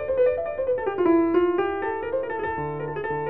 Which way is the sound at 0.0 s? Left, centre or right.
Centre.